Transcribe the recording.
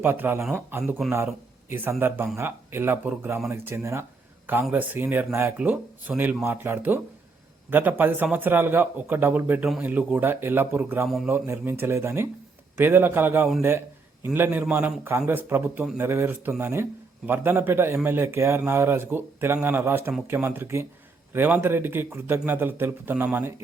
పత్రాలను అందుకున్నారు. ఈ సందర్భంగా ఎల్లాపూర్ గ్రామానికి చెందిన కాంగ్రెస్ సీనియర్ నాయకులు సునీల్ మాట్లాడుతూ, గత 10 సంవత్సరాలుగా ఒక్క డబుల్ బెడ్రూమ్ ఇల్లు కూడా ఎల్లాపూర్ గ్రామంలో నిర్మించలేదని, పేదల కలగా ఉండే ఇండ్ల నిర్మాణం కాంగ్రెస్ ప్రభుత్వం నెరవేరుస్తుందని వర్ధన్నపేట ఎమ్మెల్యే కేఆర్ నాగరాజుకు, తెలంగాణ రాష్ట్ర ముఖ్యమంత్రికి రేవంత్ రెడ్డికి కృతజ్ఞతలు తెలుపుతున్నామని.